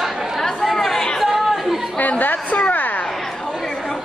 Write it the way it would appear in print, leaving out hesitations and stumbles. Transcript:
And that's a wrap.